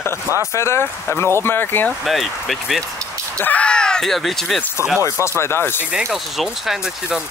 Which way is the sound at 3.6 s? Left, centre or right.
Centre.